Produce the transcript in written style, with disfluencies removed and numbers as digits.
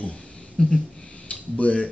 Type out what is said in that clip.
But